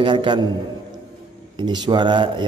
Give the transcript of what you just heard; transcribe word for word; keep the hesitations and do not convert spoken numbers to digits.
Dengarkan ini suara.